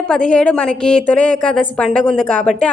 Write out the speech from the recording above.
17 మనకి తొలి ఏకాదశి పండగ ఉంది కాబట్టి.